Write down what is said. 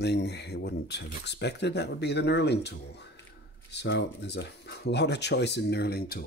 Thing you wouldn't have expected, that would be the knurling tool. So there's a lot of choice in knurling tools.